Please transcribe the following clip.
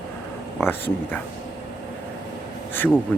왔습니다. 15분.